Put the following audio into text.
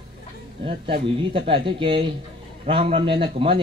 Ta gui vi ta pa tew ke, rahang ram le na kuma ne.